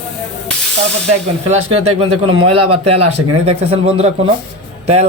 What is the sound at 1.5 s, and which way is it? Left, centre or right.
Speech, right.